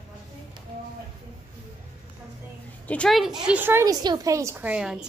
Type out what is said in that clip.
She's trying to steal Penny's crayons.